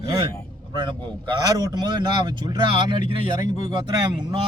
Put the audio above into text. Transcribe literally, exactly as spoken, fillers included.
அப்புறம் என்ன கார் ஓட்டும் போது நான் அவன் சொல்றேன், ஹார்ன் அடிக்கிறேன், இறங்கி போய் கத்துறேன் முன்னா.